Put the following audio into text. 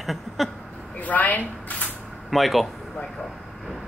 Are you Ryan? Michael. Michael.